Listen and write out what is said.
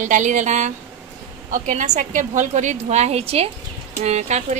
ଡାଲି ଦେଲା। ଆଉ କେନା ଶାଗକେ ଭଲ୍ କରି ଧୁଆ ହେଇଛେ, କାଁ କରି।